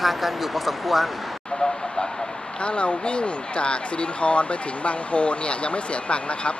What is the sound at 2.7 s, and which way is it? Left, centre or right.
Speech, left.